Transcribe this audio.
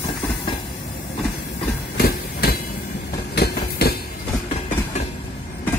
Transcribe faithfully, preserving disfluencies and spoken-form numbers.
(no speech)